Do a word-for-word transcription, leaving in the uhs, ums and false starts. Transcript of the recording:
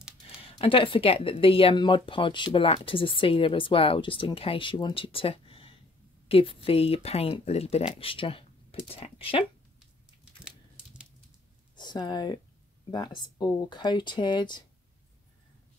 And don't forget that the um, Mod Podge will act as a sealer as well, just in case you wanted to give the paint a little bit extra protection. So that's all coated.